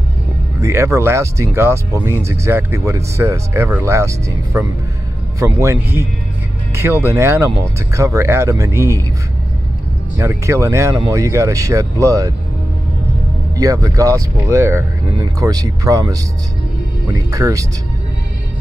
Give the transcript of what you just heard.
The everlasting gospel means exactly what it says, everlasting, from when he killed an animal to cover Adam and Eve. Now, to kill an animal, you got to shed blood. You have the gospel there. And then, of course, he promised when he cursed